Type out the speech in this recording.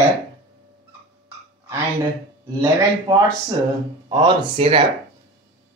And 11 parts or syrup.